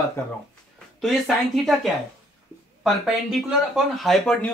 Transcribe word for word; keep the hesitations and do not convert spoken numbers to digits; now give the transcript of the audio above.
बात कर रहा हूं। तो ये साइन थीटा क्या है? Perpendicular upon hypotenuse.